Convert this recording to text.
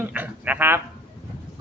นะครับ